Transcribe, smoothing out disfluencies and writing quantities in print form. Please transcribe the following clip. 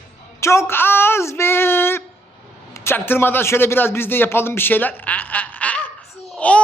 Çok az ve çaktırmadan şöyle biraz biz de yapalım bir şeyler.